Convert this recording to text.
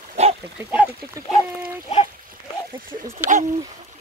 Tick, tick, tick, tick, tick, tick, tick. Picture is taken.